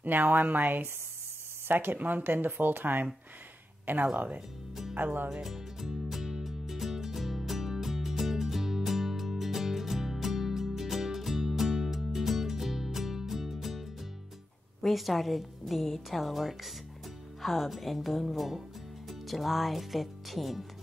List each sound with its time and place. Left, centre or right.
0.0 s speech: right
1.7 s speech: right
2.0 s speech: right
5.3 s music: centre
14.8 s a woman's voice: centre